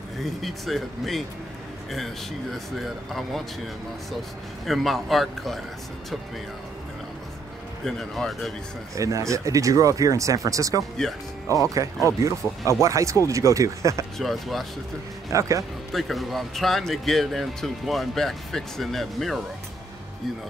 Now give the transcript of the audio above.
And he said, me. And she just said, I want you in my art class. And took me out, and I was been in art ever since. And did you grow up here in San Francisco? Yes. Oh, okay. Oh, beautiful. What high school did you go to? George Washington. Okay. I'm trying to get into going back fixing that mural. You know,